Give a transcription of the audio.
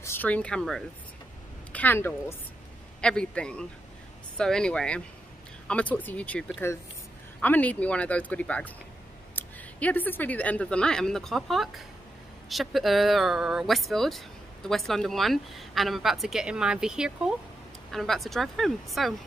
Stream cameras, candles, everything. So anyway, I'm gonna talk to YouTube because I'm gonna need me one of those goodie bags. Yeah, this is really the end of the night. I'm in the car park, Westfield, the West London one, and I'm about to get in my vehicle and I'm about to drive home. So.